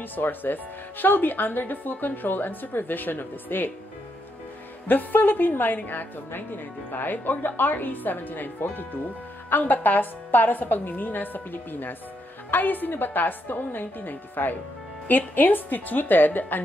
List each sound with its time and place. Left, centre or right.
0.0 s a woman's voice: left
4.8 s a woman's voice: left